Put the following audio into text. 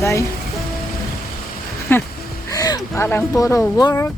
Guys. Parang puro work.